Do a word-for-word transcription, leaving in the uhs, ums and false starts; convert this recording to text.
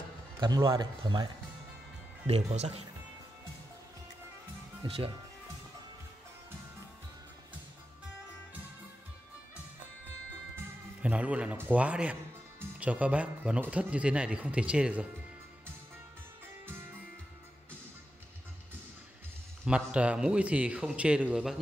Cắm loa đây thoải mái, đều có rắc hết. Được chưa? Phải nói luôn là nó quá đẹp cho các bác, và nội thất như thế này thì không thể chê được rồi. Mặt à, mũi thì không chê được rồi bác.